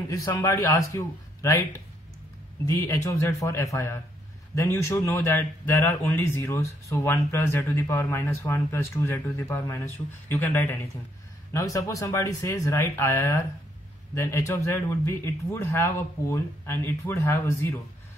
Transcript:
If somebody asks you write the h of z for FIR, then you should know that there are only zeros. So 1 plus z to the power minus 1 plus 2 z to the power minus 2, you can write anything. Now suppose somebody says write IIR, then h of z would be, it would have a pole and it would have a zero.